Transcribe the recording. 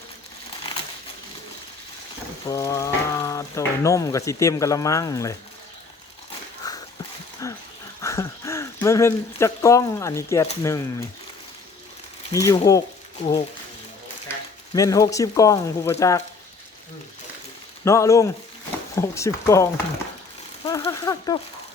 ปาดโธ่ นมก็สิเต็มกะละมังเลย มันเป็นจักกล่อง อันนี้แก๊สหนึ่งนี่ มีอยู่หก แม่น 60 กล่อง ผู้บ่จัก เนาะลุง 60 กล่อง ปาดโธ่